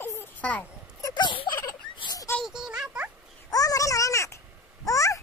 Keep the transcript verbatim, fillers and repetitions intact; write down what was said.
চৰাই। এই কি মা তো? অ মোৰে ল'ৰাৰ মাক। অ।